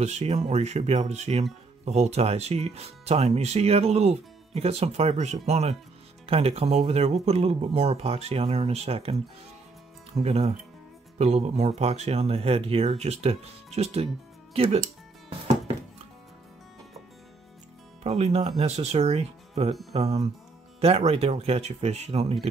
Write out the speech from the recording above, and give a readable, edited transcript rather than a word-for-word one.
To see them, or you should be able to see them the whole time. See, you got some fibers that want to kind of come over there. We'll put a little bit more epoxy on there in a second. I'm gonna put a little bit more epoxy on the head here just to give it, probably not necessary, but that right there will catch a fish. You don't need to